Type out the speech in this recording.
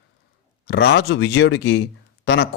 రాజు విజయుడికి తన